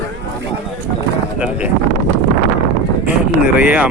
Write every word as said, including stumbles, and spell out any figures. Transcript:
അല്ലേ? നിറയെ.